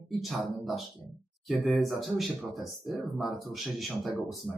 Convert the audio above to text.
i czarnym daszkiem. Kiedy zaczęły się protesty w marcu 1968,